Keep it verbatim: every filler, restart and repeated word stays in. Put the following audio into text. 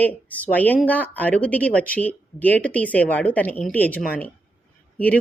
స్వయంగా అరుగుదిగి వచ్చి గేటు తీసేవాడు తన ఇంటి యజమాని. ఇరుగు.